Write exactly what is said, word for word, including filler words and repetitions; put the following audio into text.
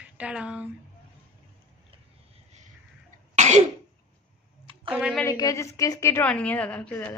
Ta-da. Comment में लिखे जिसकी इसकी ड्राइंग है ज़्यादा सबसे ज़्यादा।